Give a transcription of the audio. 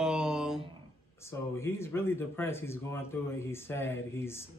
So he's really depressed. He's going through it. He's sad. He's